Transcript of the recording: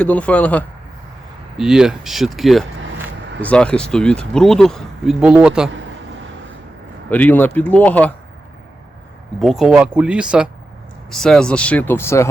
Донфенга. Є щитки захисту від бруду, від болота, рівна підлога, бокова куліса, все зашито, все.